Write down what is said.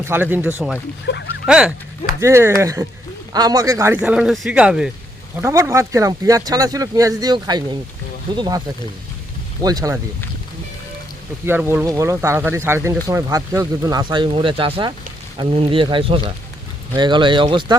3:30-টের সময়, হ্যাঁ, যে আমাকে গাড়ি চালানো শিখাবে। ফটাফট ভাত খেলাম, পেঁয়াজ ছানা ছিল, পেঁয়াজ দিয়েও খাইনি আমি, শুধু ভাতটা খেয়েছি ওল ছানা দিয়ে। তো কী আর বলবো বলো, তাড়াতাড়ি 3:30-টের সময় ভাত খেয়েও কিন্তু নাশাই মুড়ে চাষা আর নুন দিয়ে খাই শশা, হয়ে গেল এই অবস্থা।